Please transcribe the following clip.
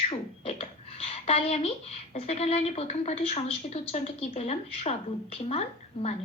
এটা। তাহলে আমি সেকেন্ড লাইনে প্রথম পার্টের সংস্কৃত উচ্চারণটা কি পেলাম? সবুদ্ধিমান।